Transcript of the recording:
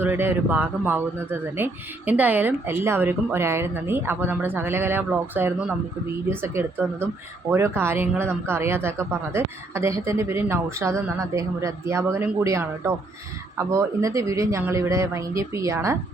ഒരു ഭാഗമാവുന്നത് തന്നെ. എന്തായാലും എല്ലാവർക്കും ഒരായിരം നന്ദി. അപ്പോൾ നമ്മുടെ സകലകലാ വ്ളോഗ്സ് ആയിരുന്നു നമുക്ക് വീഡിയോസൊക്കെ എടുത്തു തന്നതും ഓരോ കാര്യങ്ങൾ നമുക്ക് അറിയാത്തതൊക്കെ പറഞ്ഞത്. അദ്ദേഹത്തിന്റെ പേര് നൗഷാദ് എന്നാണ്. അദ്ദേഹം ഒരു അധ്യാപകനും കൂടിയാണ് കേട്ടോ. അപ്പോൾ ഇന്നത്തെ വീഡിയോ ഞങ്ങളിവിടെ വൈൻഡപ്പ് ചെയ്യുകയാണ്.